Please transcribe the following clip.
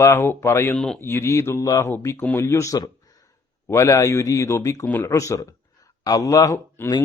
അള്ളാഹു പറയുന്നു, യുരീദുല്ലാഹു ബിക്കുമുൽ യുസ്ർ വലാ യുരീദു ബിക്കുമുൽ ഉസ്ർ. അള്ളാഹു